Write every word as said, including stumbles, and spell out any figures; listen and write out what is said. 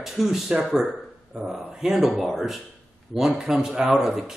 Two separate uh, handlebars. One comes out of the